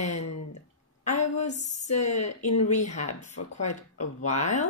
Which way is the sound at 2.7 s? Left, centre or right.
Centre.